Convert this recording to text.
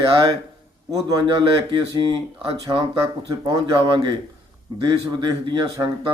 ہے۔ اوہ دوائیاں لے کے اسیں اج شام تک اوتھے پہنچ جاواں گے۔ دیش ودیش دیاں سنگتاں۔